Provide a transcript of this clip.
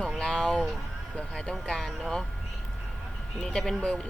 ของเราเผื่อใครต้องการเนาะ นี่จะเป็นเบอร์